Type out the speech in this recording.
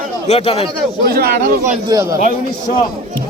2000 টানেন। 1900।